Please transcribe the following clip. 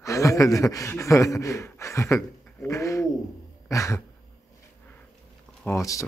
오, 92년도. 오. 아, 진짜.